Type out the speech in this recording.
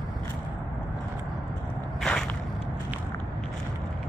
(no speech)